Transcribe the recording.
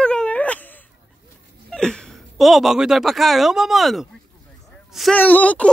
Galera. Ô, o bagulho dói pra caramba, mano. Cê é louco.